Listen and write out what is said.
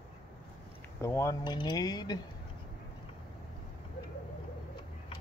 The one we need.